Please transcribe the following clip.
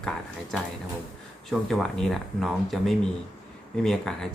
ากาศหายใจนะครับผมช่วงจังหวะนี้แหละน้องจะไม่มีอากาศหาย